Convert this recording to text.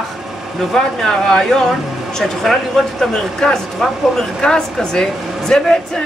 נובעת מהרעיון שאת יכולה לראות את המרכז, את רואה פה מרכז כזה, זה בעצם.